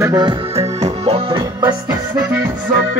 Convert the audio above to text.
Ne bo, bo treba stisniti zobe.